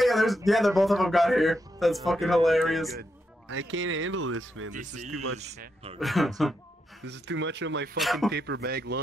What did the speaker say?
Yeah, they're both of them got here. That's fucking hilarious. Good. I can't handle this, man. This is too much. This is too much on my fucking paper bag lunch.